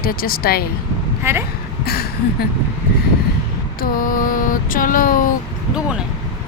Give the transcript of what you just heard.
এটা হচ্ছে স্টাইল। হ্যাঁ রে। তো চলো। দেবো না।